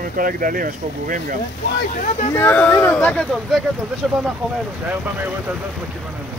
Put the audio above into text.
מכל הגדלים, יש פה גורים גם. וואי, תראה, תראה, הנה, זה גדול, זה גדול, זה שבא מאחורינו. תשאר במהירות הזאת בכיוון הזה.